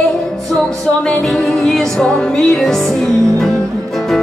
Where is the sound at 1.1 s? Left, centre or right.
Centre.